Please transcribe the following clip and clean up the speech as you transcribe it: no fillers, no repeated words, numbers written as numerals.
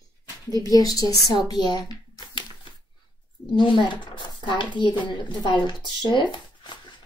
Wybierzcie sobie numer kart 1, 2 lub 3.